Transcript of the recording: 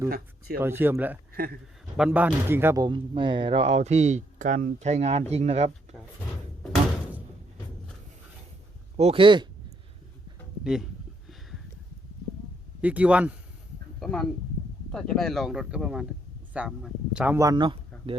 ดู เชื่อม รอยเชื่อมแล้ว บ้านๆจริงๆครับผมแหมเราเอาที่การใช้งานจริงนะครับ ครับ โอเค นี่ อีกกี่วัน ประมาณถ้าจะได้ลองรถก็ประมาณ3 วัน 3 วันเนาะเดี๋ยว